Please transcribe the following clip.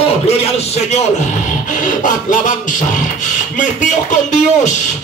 Oh, gloria al Señor. Alabanza. Metidos con Dios.